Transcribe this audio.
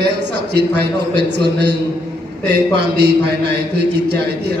แล้วทรัพย์สินภายนอกเป็นส่วนหนึ่งแต่ความดีภายในคือจิตใจที่